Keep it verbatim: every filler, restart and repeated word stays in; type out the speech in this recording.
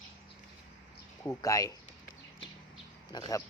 คู่ไก่ นะครับ